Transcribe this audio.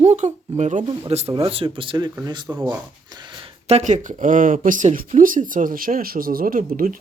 Блока ми робимо реставрацію постелі колінвала. Так як постель в плюсі, це означає, що зазори будуть.